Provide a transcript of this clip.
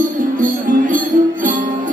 (no speech)